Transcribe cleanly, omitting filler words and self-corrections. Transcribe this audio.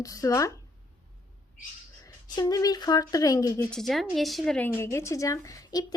Var. Şimdi bir farklı renge geçeceğim. Yeşil renge geçeceğim. İp.